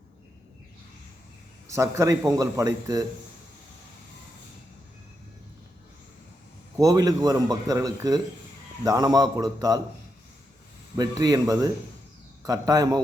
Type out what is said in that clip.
சர்க்கரை பொங்கல் படைத்து கோவிலுக்கு வரும் பக்தர்களுக்கு தானமாக கொடுத்தால் வெற்றி என்பது கட்டாயமாக.